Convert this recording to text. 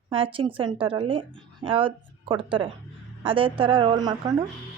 Matching ಸೆಂಟರಲ್ಲಿ ಯಾವ್ದು ಕೊಡ್ತಾರೆ ಅದೇ ಥರ ರೋಲ್ ಮಾಡ್ಕೊಂಡು.